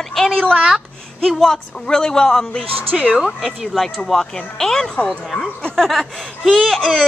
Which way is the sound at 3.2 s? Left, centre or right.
Centre.